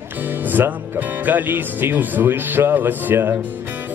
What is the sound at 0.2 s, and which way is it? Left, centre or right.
Speech, right.